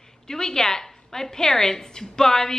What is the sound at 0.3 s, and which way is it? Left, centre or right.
A woman's voice, left.